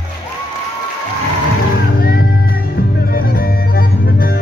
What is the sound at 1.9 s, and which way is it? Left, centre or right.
Music, left.